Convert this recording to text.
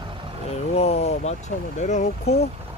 예, 요거 맞춰 내려놓고.